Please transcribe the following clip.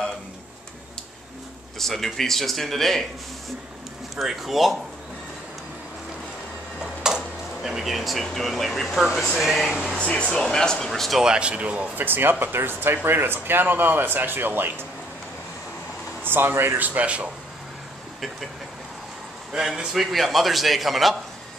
This is a new piece just in today. Very cool. Then we get into doing like repurposing. You can see it's still a mess, but we're still actually doing a little fixing up. But there's the typewriter. That's a piano now. That's actually a light. Songwriter special. And this week we got Mother's Day coming up.